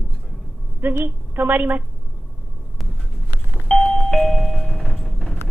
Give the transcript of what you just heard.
次、止まります。